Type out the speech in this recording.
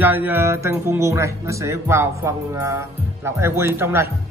Dây tăng phụ nguồn này nó sẽ vào phần lọc EQ trong này.